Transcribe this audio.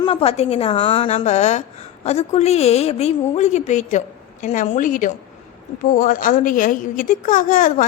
பார்த்தீங்கன்னா நம்ம அதுக்குள்ளேயே அப்படியே மூழ்கி போயிட்டோம். என்ன மூழ்கிட்டோம். இப்போது அதனுடைய எதுக்காக அது.